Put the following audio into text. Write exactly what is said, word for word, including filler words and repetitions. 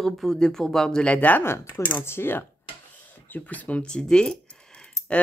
De pourboire de la dame, trop gentille. Je pousse mon petit dé.